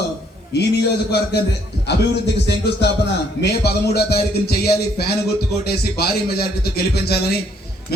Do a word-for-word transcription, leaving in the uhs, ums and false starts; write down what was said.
ఈ నియోజకవర్గ అభివృద్ధికి శంకుస్థాపన మే పదమూడో తారీఖున చెయ్యాలి. ఫ్యాన్ గుర్తు కొట్టేసి భారీ మెజారిటీతో గెలిపించాలని.